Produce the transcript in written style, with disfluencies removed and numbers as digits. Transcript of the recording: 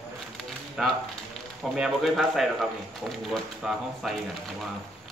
แล้วพ่อแม่บ่เคยพาใส่หรอกครับนี่ ผงปรุงรส ตอนเฮาใส่กัน เพราะว่า